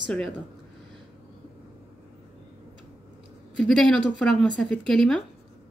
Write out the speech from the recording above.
الرياضة. في البداية هنا اترك فراغ مسافة كلمة.